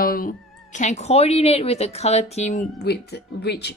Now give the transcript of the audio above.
can coordinate with the color theme with which